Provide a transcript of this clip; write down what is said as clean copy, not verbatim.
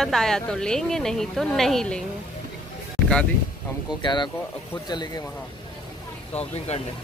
पसंद आया तो लेंगे, नहीं तो नहीं लेंगे। दी हमको क्यारा को, खुद चले गए वहाँ शॉपिंग करने।